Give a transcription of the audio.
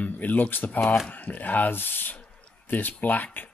It looks the part. It has this black